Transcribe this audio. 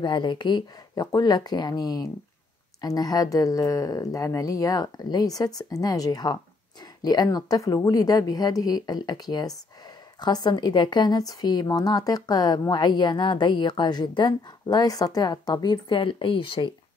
عليك، يقول لك يعني أن هذه العملية ليست ناجحة لأن الطفل ولد بهذه الأكياس، خاصة إذا كانت في مناطق معينة ضيقة جدا لا يستطيع الطبيب فعل أي شيء.